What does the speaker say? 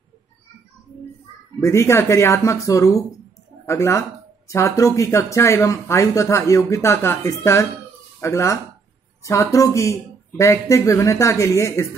विधि का क्रियात्मक स्वरूप। अगला, छात्रों की कक्षा एवं आयु तथा योग्यता का स्तर। अगला, छात्रों की वैयक्तिक विभिन्नता के लिए।